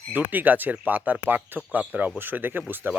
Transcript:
দুটি গাছের পাতার পার্থক্য আপনারা অবশ্যই দেখে বুঝতে পারবেন।